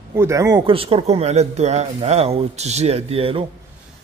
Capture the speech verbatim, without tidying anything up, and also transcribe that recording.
ودعموه. كنشكركم على الدعاء معاه والتشجيع ديالو.